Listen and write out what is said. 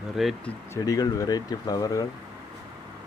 Variety ചെടികൾ, variety ഫ്ലവറുകൾ.